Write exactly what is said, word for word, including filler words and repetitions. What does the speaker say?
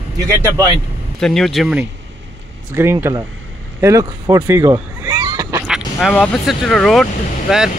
You get the point. The new Jimny. It's green color. Hey look, Ford Figo. I'm opposite to the road where